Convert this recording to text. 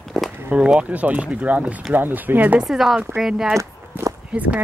We were walking, this all used to be Granddad's field. Yeah, this is all Granddad, his